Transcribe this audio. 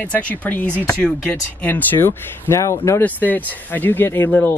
It's actually pretty easy to get into. Now, notice that I do get a little